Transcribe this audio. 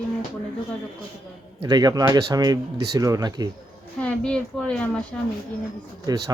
ফোনে যোগাযোগ করতে পারবে। এটা কি আপনার আগের স্বামী দিছিল নাকি? হ্যাঁ, বিয়ের পরে আমার স্বামী কিনে দিছিল। তো।